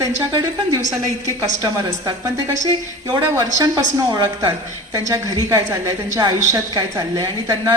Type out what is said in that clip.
त्यांच्याकडे पण दिवसाला इतके कस्टमर असतात, पण ते कसे एवढ्या वर्षांपासून ओळखतात त्यांच्या घरी काय चाललंय, त्यांच्या आयुष्यात काय चाललंय आणि त्यांना.